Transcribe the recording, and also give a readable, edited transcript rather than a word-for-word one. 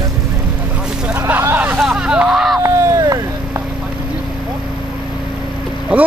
Hallo.